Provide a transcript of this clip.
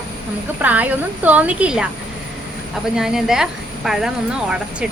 നമുക്ക് പ്രായമൊന്നും തോന്നിക്കില്ല. അപ്പോൾ ഞാനെന്താ പഴം ഒന്ന്.